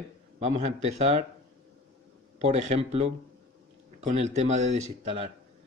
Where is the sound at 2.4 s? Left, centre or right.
Right.